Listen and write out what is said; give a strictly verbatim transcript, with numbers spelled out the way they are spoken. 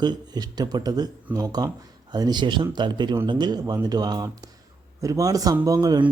ഇഷ്ടപ്പെട്ടത് നോക്കാം. അതിനുശേഷം താല്പര്യമുണ്ടെങ്കിൽ വന്നിട്ട് വാങ്ങാം. ഒരുപാട് സംഭവങ്ങളുണ്ട്.